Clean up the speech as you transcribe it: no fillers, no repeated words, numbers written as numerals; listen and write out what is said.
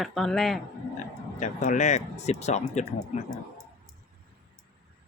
จากตอนแรก จากตอนแรก 12.6 นะครับ